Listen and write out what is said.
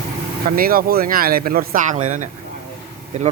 คันนี้ก็พูดง่ายๆเลยเป็นรถสร้างเลยนะเนี่ย เป็นรถ